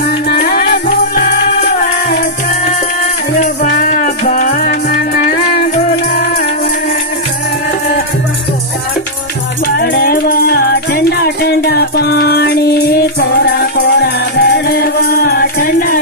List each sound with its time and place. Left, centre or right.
0.3 s music: left
3.3 s music: left
9.8 s music: left